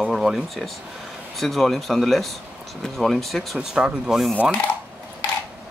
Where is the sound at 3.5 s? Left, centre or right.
Centre.